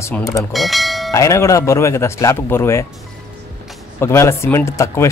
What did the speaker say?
ఉండదు అనుకో, అయినా కూడా బరువే కదా, స్లాబ్కి బరువే. ఒకవేళ సిమెంట్ తక్కువ.